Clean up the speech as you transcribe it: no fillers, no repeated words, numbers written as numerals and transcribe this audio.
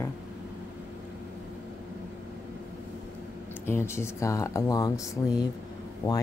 And she's got a long sleeve white.